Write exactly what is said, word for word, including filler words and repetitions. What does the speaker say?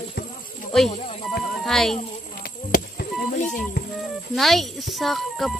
Uy. Hi. Nay, isa ka.